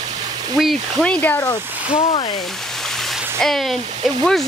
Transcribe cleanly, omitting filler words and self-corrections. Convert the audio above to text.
We cleaned out our pond, and it was